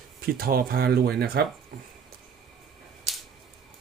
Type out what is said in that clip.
พี่ทอพารวยนะครับ